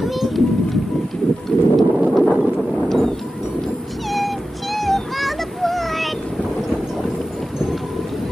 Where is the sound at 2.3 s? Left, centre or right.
Centre.